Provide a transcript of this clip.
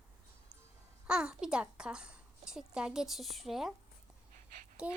Ha, bir dakika. Çocuklar, geçin şuraya.